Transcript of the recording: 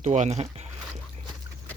ตัวนะฮะ